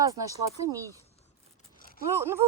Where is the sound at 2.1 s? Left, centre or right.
Centre.